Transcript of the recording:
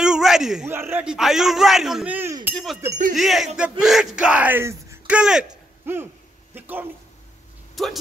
You ready? We are ready. Are you ready? Give us the beat. Here is the beat, guys. Kill it. They call me.